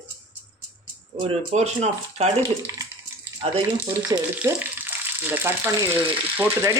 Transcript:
ஒரு portion of கடுகு, அதையும் பொரித்து எடுத்து இந்த கட் பண்ணி போட்டு ரெடி.